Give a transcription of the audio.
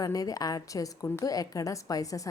అనేది యాడ్ చేసుకుంటూ ఎక్కడ స్పైసెస్.